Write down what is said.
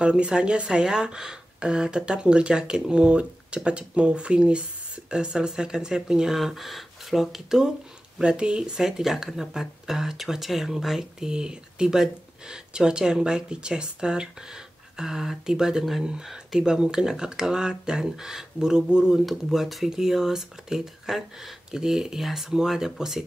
Kalau misalnya saya tetap mengerjakan, mau cepat-cepat mau finish, selesaikan saya punya vlog itu, berarti saya tidak akan dapat cuaca yang baik di Chester, tiba mungkin agak telat dan buru-buru untuk buat video seperti itu kan. Jadi ya semua ada positif.